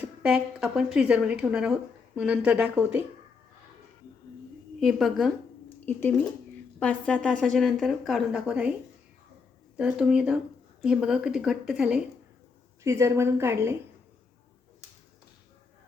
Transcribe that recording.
Pack आपण फ्रीजरमध्ये ठेवणार आहोत, मग नंतर दाखवते. हे बघा, इथे मी 5-6 तासाच्या नंतर काढून दाखवत आहे. तर तुम्ही आता हे बघा किती घट्ट झाले, फ्रीजरमधून काढले.